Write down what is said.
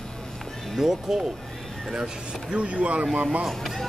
nor cold, and I spew you out of my mouth.